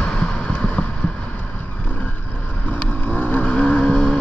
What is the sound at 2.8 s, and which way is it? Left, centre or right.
Vehicle, left.